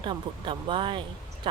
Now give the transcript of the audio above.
ดำผุดดำว่าย